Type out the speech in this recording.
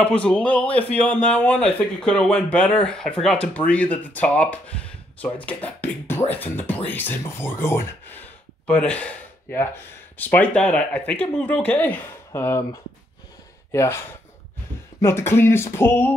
I was a little iffy on that one. I think it could have went better. I forgot to breathe at the top, so I had to get that big breath in the brace in before going. But yeah, despite that, I think it moved okay. Yeah, not the cleanest pull.